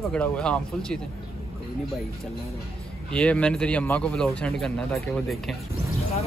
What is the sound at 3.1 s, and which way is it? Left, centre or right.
Speech, centre.